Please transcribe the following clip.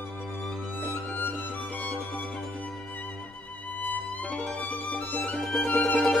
(no speech)